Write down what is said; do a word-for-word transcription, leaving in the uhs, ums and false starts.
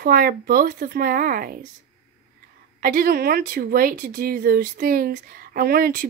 Require both of my eyes. I didn't want to wait to do those things. I wanted to.